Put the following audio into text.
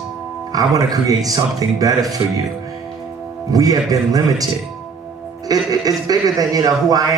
I want to create something better for you. We have been limited. It's bigger than, you know, who I